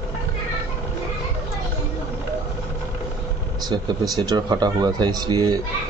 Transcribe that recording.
इसका कैपेसिटर फटा हुआ था, इसलिए।